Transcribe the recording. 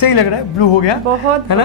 सही लग रहा है, ब्लू हो गया बहुत है ना।